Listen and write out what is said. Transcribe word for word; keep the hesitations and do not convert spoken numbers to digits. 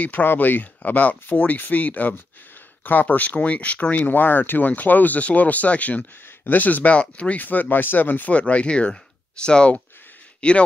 Probably about forty feet of copper screen wire to enclose this little section. And this is about three foot by seven foot right here. So, you know,